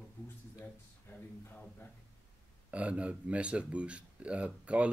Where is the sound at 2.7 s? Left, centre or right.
Centre.